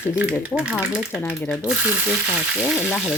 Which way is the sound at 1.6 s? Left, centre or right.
Centre.